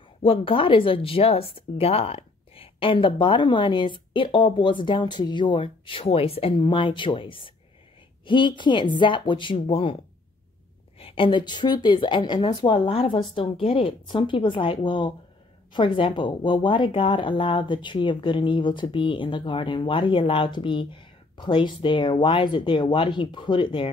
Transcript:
Well, God is a just God. And the bottom line is, it all boils down to your choice and my choice. He can't zap what you want. And the truth is, and that's why a lot of us don't get it. Some people's like, well, for example, well, why did God allow the tree of good and evil to be in the garden? Why did he allow it to be placed there? Why is it there? Why did he put it there?